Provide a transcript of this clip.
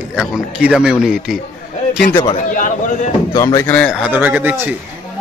এখন কি দামে উনি এটি কিনতে পারেন। তো আমরা এখানে হায়দার ভাইকে দেখছি।